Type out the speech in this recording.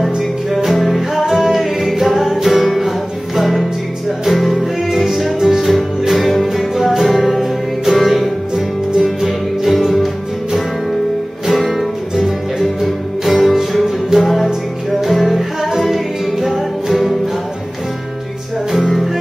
ที่เคยให้กันภาพฝันที่เธอให้ฉันลืมไม่ไหว G A ถึง G F ช่วงเวลาที่เคยให้กันภาพที่เธอให้